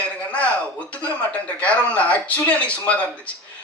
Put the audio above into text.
இருங்கன்னா ஒத்துக்கவே மாட்டேன்ற. Caravan actually அன்னைக்கு சும்மா தான் இருந்துச்சு.